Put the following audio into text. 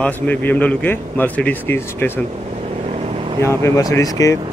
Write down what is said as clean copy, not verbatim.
पास में BMW के Mercedes की स्टेशन, यहाँ पे मर्सिडीज़ के।